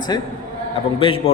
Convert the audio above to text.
আছে এবং বেশ বড়।